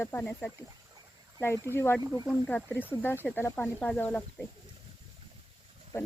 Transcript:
पाण्यासाठी. लाईटीची वाट बघून रात्रीसुद्धा शेताला पाणी पाजावं लागतंय. पण.